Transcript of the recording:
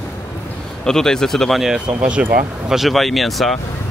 No tutaj zdecydowanie są warzywa, warzywa i mięsa.